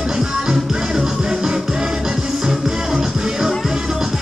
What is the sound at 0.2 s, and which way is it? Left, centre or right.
Music, centre.